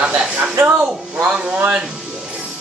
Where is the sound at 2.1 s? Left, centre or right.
Right.